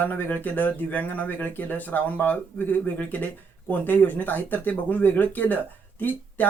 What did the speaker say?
वेगळं केलं, दिव्यांगांना वेगळं केलं, श्रावण बाळ वेगळं केले, कोणत्या योजनेत आहेत तर ते बघून वेगळं केलं. ती त्या.